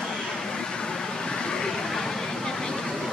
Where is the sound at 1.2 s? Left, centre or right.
Left.